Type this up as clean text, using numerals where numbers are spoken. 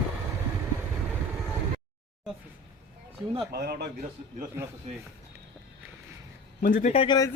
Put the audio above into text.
शिवनाथ. माझं नाव टाक धीरज धीरज श्रीनाथ सुसवे. म्हणजे ते काय करायचं?